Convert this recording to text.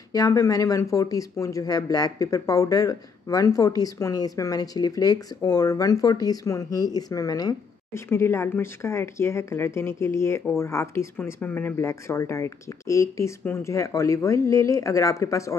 यहाँ पे मैंने 1/4 टीस्पून जो है black pepper powder, 1/4 teaspoon ही इसमें मैंने चिली फ्लेक्स और 1/4 टीस्पून ही इसमें मैंने कश्मीरी लाल मिर्च का ऐड किया है कलर देने के लिए, और हाफ टी स्पून इसमें मैंने black salt add किया। 1 टीस्पून जो है ऑलिव ऑयल ले ले। अगर आपके पास।